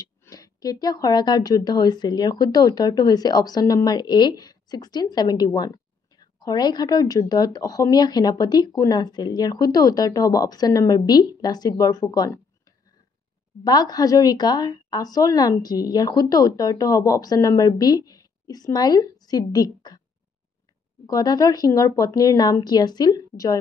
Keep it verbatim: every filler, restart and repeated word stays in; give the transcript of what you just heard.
কেতিয়া শৰাইঘাট যুদ্ধ হৈছিল? ইয়াৰ শুদ্ধ উত্তৰটো হৈছে option number A, sixteen seventy one. শৰাইঘাটৰ যুদ্ধত অসমীয়া সেনাপতি কোন আছিল? ইয়াৰ শুদ্ধ উত্তৰটো হ'ব option number B, Lachit Borphukan. বাঘ হাজৰিকাৰ আচল নাম কি? ইয়াৰ শুদ্ধ উত্তৰটো হ'ব option number B, Ismail Siddique. Gadadhar সিংহৰ পত্নীৰ নাম কি আছিল? জয়।